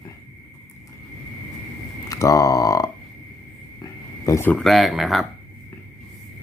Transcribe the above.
ก็ เป็นสูตรแรกนะครับ